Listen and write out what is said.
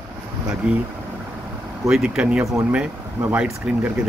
बाकी कोई दिक्कत नहीं है फ़ोन में। मैं वाइट स्क्रीन करके।